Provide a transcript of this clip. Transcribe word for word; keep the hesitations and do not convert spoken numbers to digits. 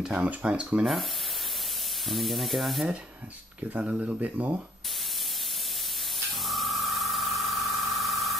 How much paint's coming out. And I'm gonna go ahead, let's give that a little bit more.